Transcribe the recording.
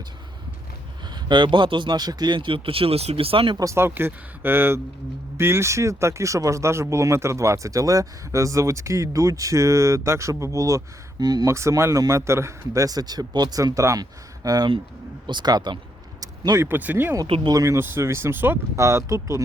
Багато з наших клієнтів точили собі самі проставки більші, такі, щоб аж даже було метр 20. Але заводські йдуть так, щоб було максимально метр 10 по центрам ската. Ну і по ціні, отут було мінус 800, а тут у